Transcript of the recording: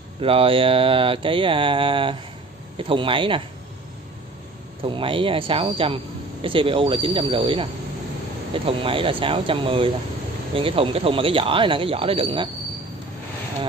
Rồi cái thùng máy nè, thùng máy 600, cái CPU là 950 nè, cái thùng máy là 610 nè. Nguyên cái thùng mà cái vỏ này nè, cái vỏ để đựng á.